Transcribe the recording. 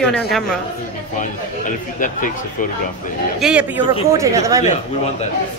You want it on camera? It'll be fine. And if that takes a photograph there. Yeah, but you're recording at the moment. Yeah, we want that.